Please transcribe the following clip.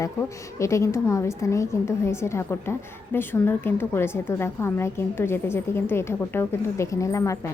দেখো এটা কিন্তু মহাবীরস্থানেই কিন্তু হয়েছে ঠাকুরটা, বেশ সুন্দর কিন্তু করেছে। তো দেখো আমরা কিন্তু যেতে যেতে কিন্তু এই ঠাকুরটাও কিন্তু দেখে নিলাম আর।